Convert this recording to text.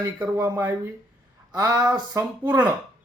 કરવામાં આવી. આ સંપૂર્ણ.